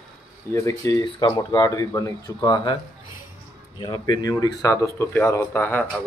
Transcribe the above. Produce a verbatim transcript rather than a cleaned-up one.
ये देखिए इसका मोटगार्ड भी बन चुका है। यहाँ पे न्यू रिक्शा दोस्तों तैयार होता है।